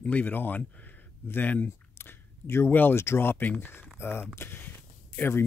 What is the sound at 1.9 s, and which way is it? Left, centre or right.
Speech, left.